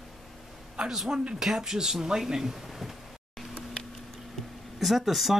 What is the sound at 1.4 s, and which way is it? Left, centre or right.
Speech, centre.